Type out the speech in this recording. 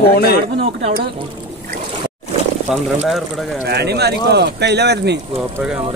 12,000 റുപ്യയുടെ camera. GoPro camera.